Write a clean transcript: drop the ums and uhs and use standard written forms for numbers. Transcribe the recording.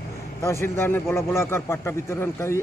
तहसीलदार ने बोला बुलाकर पट्टा वितरण